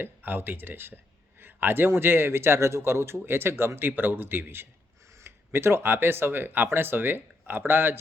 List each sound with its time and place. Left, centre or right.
0.0 s a man's voice: right